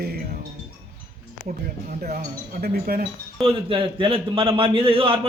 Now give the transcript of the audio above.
అంటే మీ పైన మన మా మీద ఏదో.